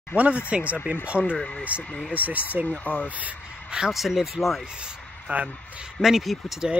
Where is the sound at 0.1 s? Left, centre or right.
Left.